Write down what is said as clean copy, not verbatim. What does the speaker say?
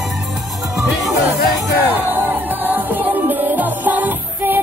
핑크핑크.